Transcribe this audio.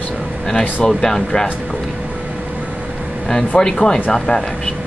So, and I slowed down drastically. And 40 coins, not bad actually.